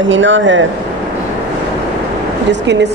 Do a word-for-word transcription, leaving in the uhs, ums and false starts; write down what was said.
महीना है जिसकी।